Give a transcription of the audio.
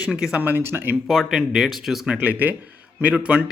కి సంబంధించిన important dates చూసుకున్నట్లయితే మీరు 20.